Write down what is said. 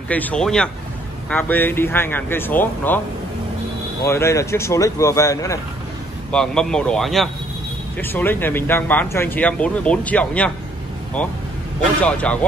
Cây số nha. AB đi 2.000 cây số đó. Rồi đây là chiếc Sonic vừa về nữa này. Vâng, mâm màu đỏ nha. Chiếc Sonic này mình đang bán cho anh chị em 44 triệu nha. Đó, hỗ trợ trả góp.